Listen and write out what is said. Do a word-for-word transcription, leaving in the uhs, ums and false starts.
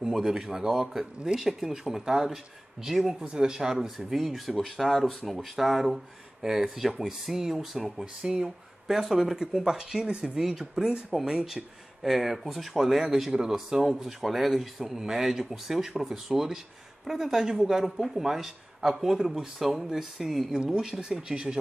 O modelo de Nagaoka? Deixe aqui nos comentários, digam o que vocês acharam desse vídeo, se gostaram, se não gostaram, é, se já conheciam, se não conheciam. Peço também para que compartilhe esse vídeo, principalmente é, com seus colegas de graduação, com seus colegas de ensino médio, com seus professores, para tentar divulgar um pouco mais a contribuição desse ilustre cientista.